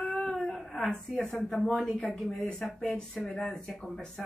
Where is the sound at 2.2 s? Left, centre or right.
Centre.